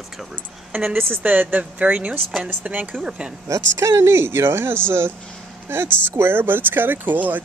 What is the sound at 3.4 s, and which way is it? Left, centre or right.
Speech, right.